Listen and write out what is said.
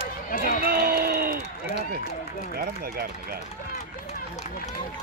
Oh no! What happened? Got him? I got him. I got him.